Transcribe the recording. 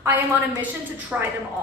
I am on a mission to try them all.